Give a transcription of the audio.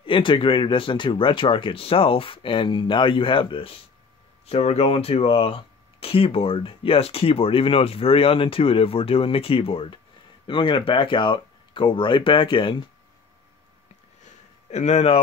Integrated this into RetroArch itself, and now you have this. So we're going to keyboard. Yes, keyboard. Even though it's very unintuitive, we're doing the keyboard. Then we're going to back out, go right back in. And then